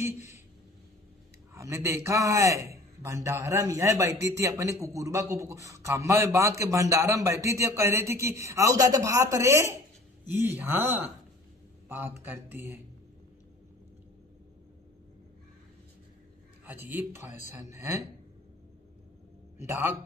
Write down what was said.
हमने देखा है भंडारा में यह बैठी थी, अपने कुकुरबा को खंभा में बांध के भंडारा में बैठी थी और कह रही थी कि आओ दादा भात रे। ये हाँ बात करती है, अजीब फैशन है। डाक।